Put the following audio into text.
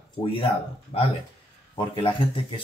Cuidado, ¿vale? Porque la gente que